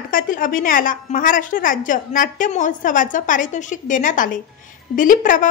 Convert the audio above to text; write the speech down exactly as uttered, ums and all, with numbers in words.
नाटकातील अभिनयाला महाराष्ट्र राज्य नाट्य महोत्सवाचं पारितोषिक देण्यात आले. दिलीप प्रभा.